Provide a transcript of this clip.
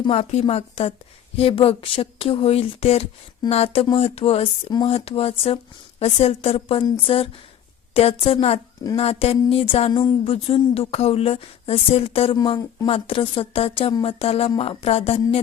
माफी मागतात. हे बघ, शक्य होईल तर नातं महत्त्वाचं असेल तर, पण जर त्याच नात्यानी जाणूनबुजून दुखावलं असेल तर मग मात्र स्वतःच्या मताला प्राधान्य.